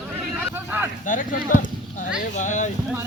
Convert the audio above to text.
Direct shot. আরে ভাই।